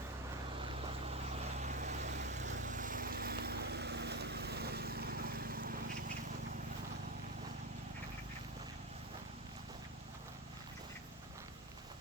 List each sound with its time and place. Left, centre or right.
1.1 s vehicle: right